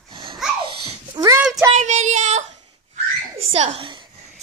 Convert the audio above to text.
Room tour video. So.